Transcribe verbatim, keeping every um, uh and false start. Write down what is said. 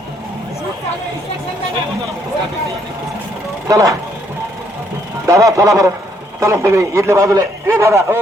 चला दादा, चला बरं, चला सगळे इथल्या बाजूला. ए दादा.